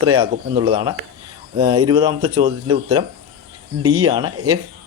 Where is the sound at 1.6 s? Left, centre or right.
Right.